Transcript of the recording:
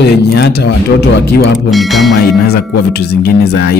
Yenye hata watoto wakiwa hapo ni kama inaweza kuwa vitu zingine za.